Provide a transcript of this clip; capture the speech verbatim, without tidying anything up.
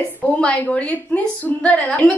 Oh my God, ये इतने सुंदर है ना, इनमें।